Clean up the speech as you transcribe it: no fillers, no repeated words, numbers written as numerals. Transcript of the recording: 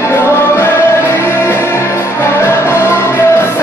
너만을 바라보며.